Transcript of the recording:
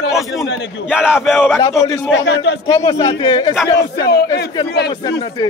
11 moun, y al avè yo, pa kite okenn mò. Kòman sa te ye? Esplike nou sèn, esplike nou kòman sèn nan te ye.